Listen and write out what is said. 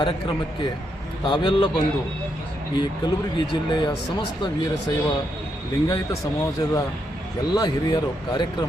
ಕಾರ್ಯಕ್ರಮಕ್ಕೆ ತಾವೆಲ್ಲ ಬಂದು ಈ ಕಲಬುರಗಿ ಜಿಲ್ಲೆಯ ಸಮಸ್ತ ವೀರಶೈವ ಲಿಂಗಾಯತ ಸಮಾಜದ ಎಲ್ಲ ಹಿರಿಯರು ಕಾರ್ಯಕ್ರಮ.